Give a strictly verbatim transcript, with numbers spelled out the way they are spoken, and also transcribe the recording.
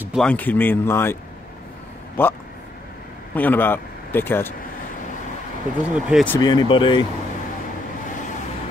Blanking me in like, what? What are you on about, dickhead? There doesn't appear to be anybody.